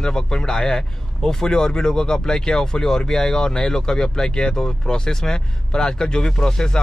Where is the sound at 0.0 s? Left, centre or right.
Left.